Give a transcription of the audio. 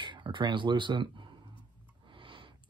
Or translucent.